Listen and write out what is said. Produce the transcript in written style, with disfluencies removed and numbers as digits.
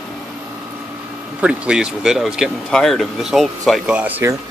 I'm pretty pleased with it. I was getting tired of this old sight glass here.